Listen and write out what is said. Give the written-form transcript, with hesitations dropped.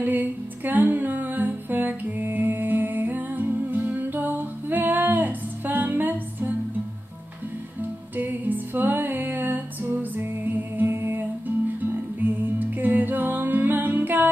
Lied kann nur vergehen, doch wär es vermessen, dies vorherzusehen. Ein Lied geht um im